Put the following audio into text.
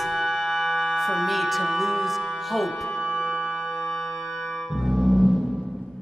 For me to lose hope.